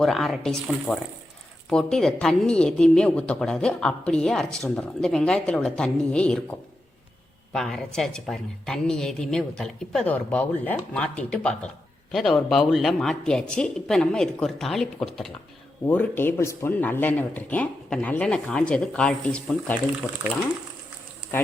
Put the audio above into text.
ஒரு அரை டீஸ்பூன் போடுறேன். போட்டு இதை தண்ணி எதுவுமே ஊற்றக்கூடாது, அப்படியே அரைச்சிட்டு வந்துடணும். இந்த வெங்காயத்தில் உள்ள தண்ணியே இருக்கும். இப்போ அரைச்சாச்சு பாருங்கள், தண்ணி எதுவுமே ஊற்றலை. இப்போ அதை ஒரு பவுலில் மாற்றிட்டு பார்க்கலாம். இப்போ அதை ஒரு பவுலில் மாற்றியாச்சு. இப்போ நம்ம இதுக்கு ஒரு தாளிப்பு கொடுத்துடலாம். 1 டேபிள் ஸ்பூன் நல்லெண்ணெய் விட்டுருக்கேன். இப்போ நல்லெண்ணெய் காஞ்சது 1/4 டீஸ்பூன் கடுகு போட்டுக்கலாம்.